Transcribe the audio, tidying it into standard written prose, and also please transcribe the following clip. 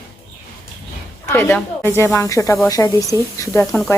খেয়ে দাও। এই যে মাংসটা বসায় দিছি, শুধু এখন।